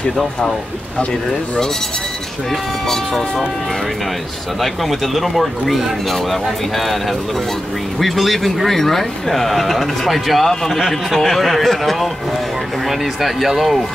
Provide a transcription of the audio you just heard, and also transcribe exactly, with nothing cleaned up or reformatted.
You know how, how it is. Growth, the shape, the bumps also. Very nice. I like one with a little more green, though. That one we had had a little more green. We believe in green, right? Yeah, that's my job. I'm the controller, you know. The money's not yellow.